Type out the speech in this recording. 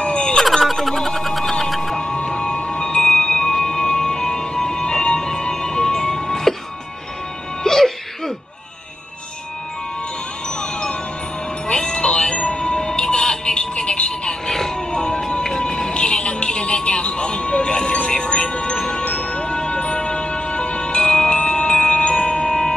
With Paul, iba ang naging connection namin. Kilalang kilala niya ako. Got your favorite.